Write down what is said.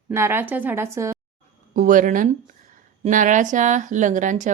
नारळाच्या झाडाचं वर्णन. नारळाच्या लंगरांच्या.